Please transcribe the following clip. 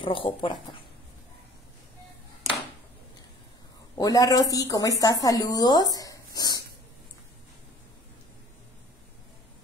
Rojo por acá. Hola Rosy, ¿cómo estás? Saludos.